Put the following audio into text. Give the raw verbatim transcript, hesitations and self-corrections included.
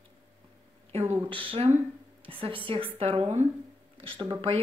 и лучше со всех сторон, чтобы поехать.